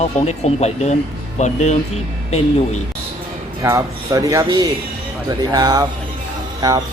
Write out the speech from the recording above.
าโค้งได้คมกว่าเดิมที่เป็นอยู่อีก ครับ สวัสดีครับพี่ สวัสดีครับ สวัสดีครับ ครับ